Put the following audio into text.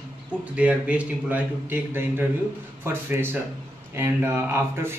Put their best employee to take the interview for fresher, and after.